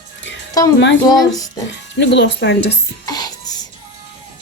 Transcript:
Tam doğal işte. Şimdi glosslanacağız. Evet.